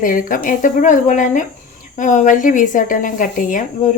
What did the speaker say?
എടുക്കാം. ഏത്തപ്പഴം അതുപോലെ തന്നെ വലിയ പീസായിട്ട് തന്നെ കട്ട് ചെയ്യാം. ഒരു